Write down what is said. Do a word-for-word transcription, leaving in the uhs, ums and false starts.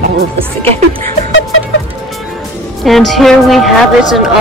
All of this again. And here we have it in